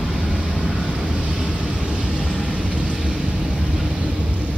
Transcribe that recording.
(no speech)